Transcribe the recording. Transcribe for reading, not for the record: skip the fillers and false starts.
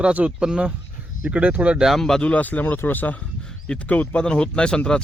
संत्र्याचं उत्पन्न इकडे थोडं डॅम बाजूला असल्यामुळं थोडंसं इतकं उत्पादन होत नाही संत्र्याचं.